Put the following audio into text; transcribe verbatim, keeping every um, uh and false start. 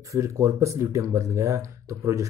फिर corpus luteum बन गया तो प्रोजेस्टेरोन।